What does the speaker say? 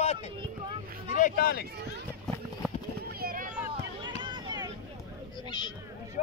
Direct, Alex!